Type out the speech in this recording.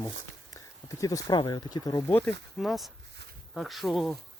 Отакі то справи, отакі то роботи у нас. Так що.